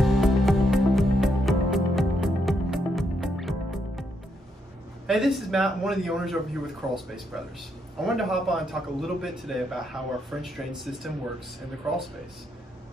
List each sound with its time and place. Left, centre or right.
0.0 s music: centre
5.0 s a man's voice: centre